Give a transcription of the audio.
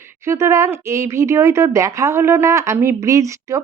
সুতরাং এই ভিডিওই তো দেখা হলো না, আমি ব্রিজ।